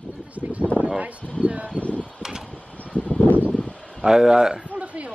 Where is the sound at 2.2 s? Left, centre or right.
Centre.